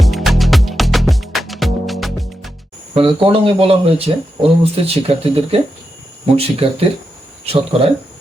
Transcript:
মানে ক নংয়ে বলা হয়েছে অনুপস্থিত শিক্ষার্থীদেরকে মোট শিক্ষার্থীর শতকরায়।